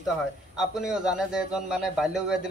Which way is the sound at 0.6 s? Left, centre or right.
Centre.